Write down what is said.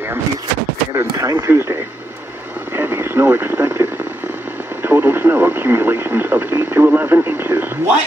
a.m. Eastern Standard Time Tuesday. Heavy snow expected. Total snow accumulations of 8 to 11 inches. What?